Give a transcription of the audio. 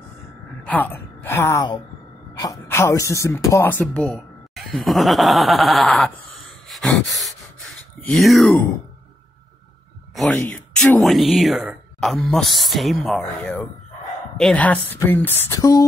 How is this impossible? You! What are you doing here? I must say, Mario, it has been too